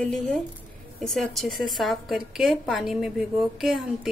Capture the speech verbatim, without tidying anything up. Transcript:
ली है। इसे अच्छे से साफ करके पानी में भिगो के हम।